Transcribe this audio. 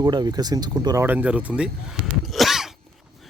కూడా వికసించుకుంటూ రావడం జరుగుతుంది.